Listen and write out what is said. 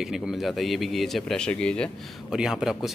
देखने को मिल जाता है। ये भी गेज है, प्रेशर गेज है। और यहाँ पर आपको।